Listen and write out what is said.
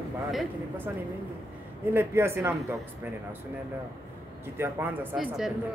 Lakini pesa ni mingi. Ile pia sina mtu wa kuspend na usielewa. Kitu ya kwanza sasa penye.